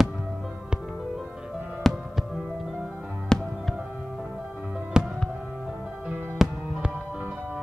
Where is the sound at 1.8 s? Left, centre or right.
Centre.